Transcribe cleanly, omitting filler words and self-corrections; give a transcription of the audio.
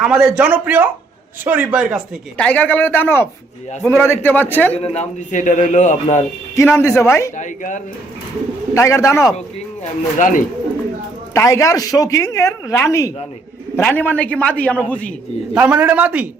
আমাদের জনপ্রিয় শরীফ ভাইয়ের কাছ থেকে। টাইগার কালারের দানব বন্ধুরা দেখতে পাচ্ছেন। একজনের নাম দিছে, এটা হলো আপনার কি নাম দিছে ভাই? টাইগার। টাইগার দানব। শোকিং রানী। টাইগার শোকিং এর রানী। রানী। রানী মানে কি মাদি আমরা বুঝি, জি। তার মানে এটা মাদি।